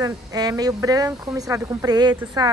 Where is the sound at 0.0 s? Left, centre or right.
Centre.